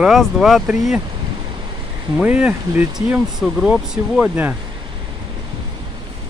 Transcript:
Раз, два, три. Мы летим в сугроб сегодня.